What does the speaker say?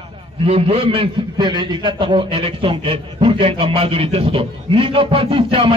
Yo men sigitele i ka tago élection kɛ pour que n ka majorité sɔrɔ. N'i ka parti caman.